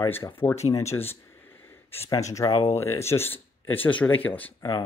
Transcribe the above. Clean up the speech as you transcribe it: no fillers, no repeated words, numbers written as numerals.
It's got 14 inches suspension travel. It's just ridiculous.